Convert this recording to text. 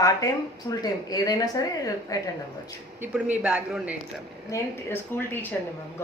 Part time, full time ఏదైనా సరే attend అవ్వచ్చు. ఇప్పుడు మీ బ్యాక్గ్రౌండ్ ఏంటి రమ్య? నేను స్కూల్ టీచర్ని మ్యామ్.